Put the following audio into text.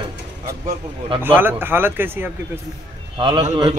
अकबरपुर। हालत कैसी है आपके पेशेंट? हालत तो।